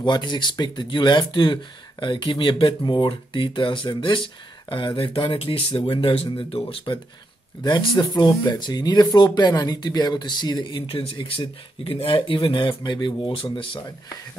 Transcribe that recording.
What is expected? You'll have to give me a bit more details than this. They've done at least the windows and the doors, but that's the floor plan. So you need a floor plan. I need to be able to see the entrance, exit. You can even have maybe walls on the side.